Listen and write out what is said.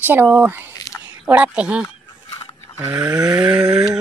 चलो उड़ाते हैं।